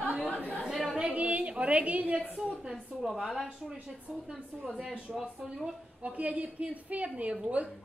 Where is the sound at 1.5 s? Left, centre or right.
Right.